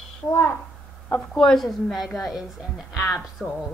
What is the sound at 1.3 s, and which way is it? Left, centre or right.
A woman's voice, centre.